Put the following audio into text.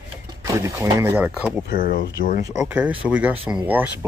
Pretty clean. They got a couple pair of those Jordans. Okay, so we got some wash.